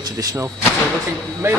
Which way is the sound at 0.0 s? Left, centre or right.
Right.